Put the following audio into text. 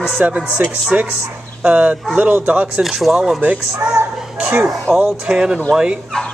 766, little Dachshund Chihuahua mix. Cute, all tan and white.